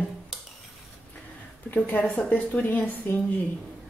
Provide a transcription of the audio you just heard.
Porque eu quero essa texturinha assim de...